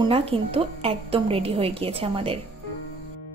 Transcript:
ভুনা কিন্তু একদম রেডি হয়ে গিয়েছে আমাদের।